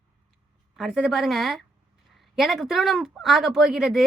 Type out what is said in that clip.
அடுத்தது பாருங்க, எனக்கு திருமணம் ஆக போகிறது.